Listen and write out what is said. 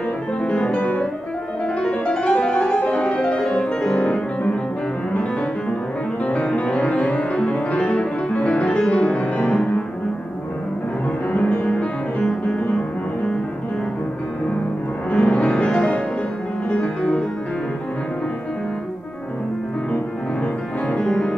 (no speech)